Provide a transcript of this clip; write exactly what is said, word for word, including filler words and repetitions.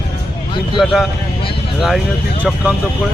কিন্তু একটা রাজনৈতিক চক্রান্ত করে।